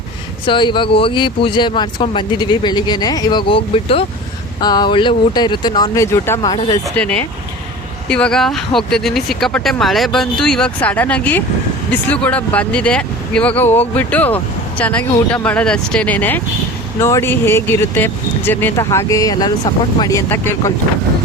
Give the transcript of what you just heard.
So ಇವಾಗ ಹೋಗಿ ಪೂಜೆ ಮಾಡಿಸ್ಕೊಂಡು ಬಂದಿದ್ದೀವಿ ಬೆಳಿಗ್ಗೆನೆ. ಇವಾಗ ಹೋಗ್ಬಿಟ್ಟು ಒಳ್ಳೆ ಊಟ ಇರುತ್ತೆ, ನಾನ್ ವೆಜ್ ಊಟ ಮಾಡೋದಷ್ಟೇ. ಇವಾಗ ಹೋಗ್ತಿದ್ದೀನಿ. ಸಿಕ್ಕಾಪಟ್ಟೆ ಮಳೆ ಬಂತು, ಇವಾಗ ಸಡನ್ನಾಗಿ ಬಿಸಿಲು ಕೂಡ ಬಂದಿದೆ. ಇವಾಗ ಹೋಗ್ಬಿಟ್ಟು ಚೆನ್ನಾಗಿ ಊಟ ಮಾಡೋದಷ್ಟೇನೆ. ನೋಡಿ ಹೇಗಿರುತ್ತೆ ಜರ್ನಿ ಅಂತ. ಹಾಗೆ ಎಲ್ಲರೂ ಸಪೋರ್ಟ್ ಮಾಡಿ ಅಂತ ಕೇಳ್ಕೊಳ್ತೀನಿ.